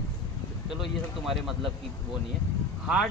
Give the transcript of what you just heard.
चलो ये सब तुम्हारे मतलब की वो नहीं है। हार्ड।